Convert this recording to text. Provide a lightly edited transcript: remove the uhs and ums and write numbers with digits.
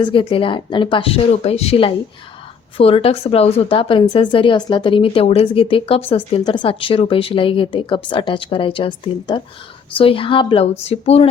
घेतलेल्या आहे आणि 500 रुपये शिलाई. Four Tux blouse होता. प्रिन्सेस जरी असला तरी मी तेवढेच घेते. कप्स असतील तर 700 रुपये शिलाई घेते, कप्स अटॅच करायचे असतील तर. सो ह्या ब्लाऊजची पूर्ण.